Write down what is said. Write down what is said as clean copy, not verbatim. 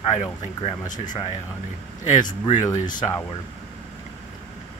I don't think Grandma should try it, honey. It's really sour.